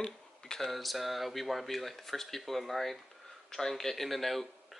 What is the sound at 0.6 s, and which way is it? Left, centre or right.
Speech, centre.